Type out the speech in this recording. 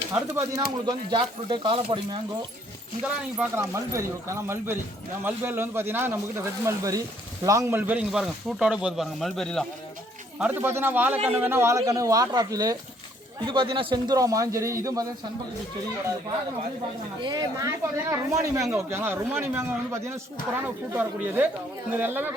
அடுத்து பார்த்தீங்கன்னா உங்களுக்கு வந்து jack fruit, Kalapadi mango, இதெல்லாம் நீங்கள் பார்க்கலாம். மல்பெரி, ஓகேங்களா? மல்பெரி, மல்பெரியில் வந்து பார்த்தீங்கன்னா நம்மக்கிட்ட red mulberry, long mulberry. இங்கே பாருங்கள், ஃப்ரூட்டோட போகுது பாருங்கள் மல்பெரிலாம். அடுத்து பார்த்தீங்கன்னா வாழைக்கன்று வேணால் வாழைக்கன்று, வாட்டர் ஆப்பிள். இது பார்த்தீங்கன்னா செந்தூரா மாஞ்செடி. இது பார்த்தீங்கன்னா சண்பக செடி. இது பார்க்கலாம், அப்படியே பார்க்கலாம். இது பார்த்தீங்கன்னா ருமானி மேங்கோ, ஓகேங்களா? ருமானி மேங்கோ வந்து பார்த்தீங்கன்னா சூப்பரான ஃப்ரூட் வரக்கூடியது. இந்த எல்லாமே.